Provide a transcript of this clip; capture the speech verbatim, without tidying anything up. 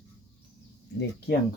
เลขเคียง